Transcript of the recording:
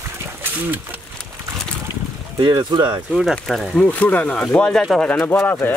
এই যে সুড়া। সুড়া তারে। মুখ সুড়া না। বল যাইতে থাকে না, বল আছে।